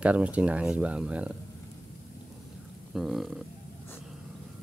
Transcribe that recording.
Mesti nangis Mbak Amel.